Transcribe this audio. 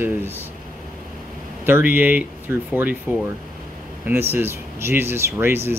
Is 38 through 44, and this is Jesus raises